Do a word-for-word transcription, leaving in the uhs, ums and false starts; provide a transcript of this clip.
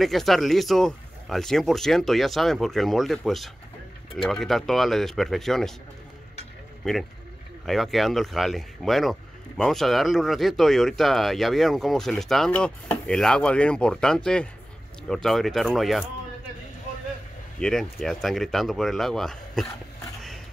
Tiene que estar listo al cien por ciento, ya saben, porque el molde pues le va a quitar todas las desperfecciones. Miren, ahí va quedando el jale. Bueno, vamos a darle un ratito y ahorita ya vieron cómo se le está dando. El agua es bien importante. Ahorita va a gritar uno allá. Miren, ya están gritando por el agua.